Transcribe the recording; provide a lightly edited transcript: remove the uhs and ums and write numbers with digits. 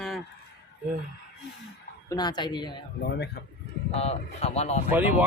คุณอาใจดีไหมครับ ร้อนไหมครับ ถามว่าร้อนไหม Body.